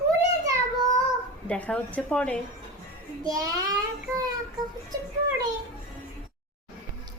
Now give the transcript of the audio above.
স্কুলে যাব। দেখা হচ্ছে পরে। দেখা হচ্ছে পরে।